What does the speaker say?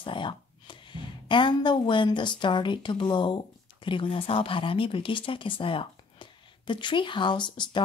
And the wind started to blow. 그리고 나서 바람이 불기 시작했어요. The tree house.